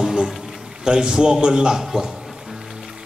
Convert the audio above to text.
Tra il fuoco e l'acqua.